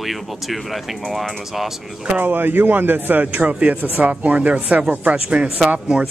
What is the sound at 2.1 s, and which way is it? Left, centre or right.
Speech, right.